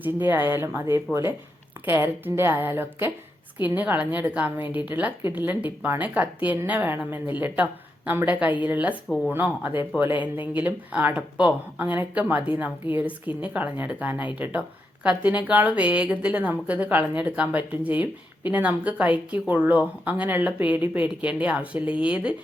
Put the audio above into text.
ഇഞ്ചിന്റെ ആയാലും അതേപോലെ ക്യാരറ്റിന്റെ ആയാലും ഒക്കെ സ്കിന്ന് കളഞ്ഞെടുക്കാൻ വേണ്ടിയിട്ടുള്ള കിടിലൻ ടിപ്പാണ്. കത്തി തന്നെ വേണമെന്നില്ല കേട്ടോ. നമ്മുടെ കയ്യിലുള്ള സ്പൂണോ അതേപോലെ എന്തെങ്കിലും അടപ്പോ അങ്ങനെയൊക്കെ മതി നമുക്ക് ഈ ഒരു സ്കിന്ന് കളഞ്ഞെടുക്കാനായിട്ട് കേട്ടോ. കത്തിനേക്കാളും വേഗത്തിൽ നമുക്കിത് കളഞ്ഞെടുക്കാൻ പറ്റും ചെയ്യും. പിന്നെ നമുക്ക് കൈക്ക് കൊള്ളോ അങ്ങനെയുള്ള പേടിക്കേണ്ട ആവശ്യമില്ല. ഏത്